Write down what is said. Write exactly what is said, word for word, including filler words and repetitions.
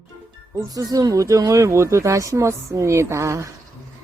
옥수수 모종을 모두 다 심었습니다.